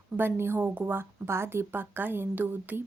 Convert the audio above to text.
ಬನ್ನಿ ಹೋಗುವ ಬಾ ದೀಪಕ್ಕ ಎಂದು.